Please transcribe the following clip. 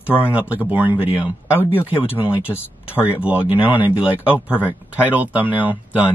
Throwing up like a boring video. I would be okay with doing like just Target vlog, you know? And I'd be like, oh, perfect. Title, thumbnail, done.